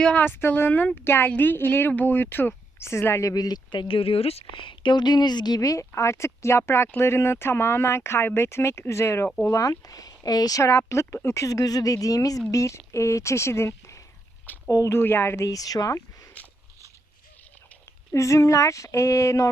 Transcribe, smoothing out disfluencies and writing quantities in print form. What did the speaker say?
Hastalığının geldiği ileri boyutu sizlerle birlikte görüyoruz. Gördüğünüz gibi artık yapraklarını tamamen kaybetmek üzere olan şaraplık öküz gözü dediğimiz bir çeşidin olduğu yerdeyiz şu an. Üzümler